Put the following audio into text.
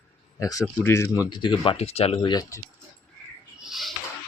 120-র মধ্যে থেকে বাটিক চালু হয়ে যাচ্ছে।